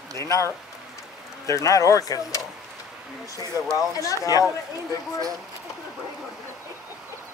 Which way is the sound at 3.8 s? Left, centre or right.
Left.